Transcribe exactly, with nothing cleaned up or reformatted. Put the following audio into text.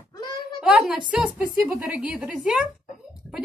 Ладно, все, спасибо, дорогие друзья.